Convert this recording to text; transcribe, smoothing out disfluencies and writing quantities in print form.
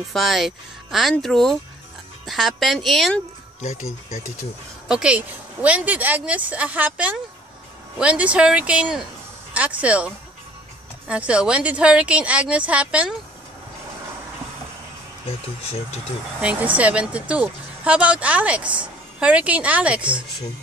5. Andrew happened in 1992. Okay, when did Agnes happen? When did Hurricane Axel? Axel, when did Hurricane Agnes happen? 1972. 1972. How about Alex? Hurricane Alex?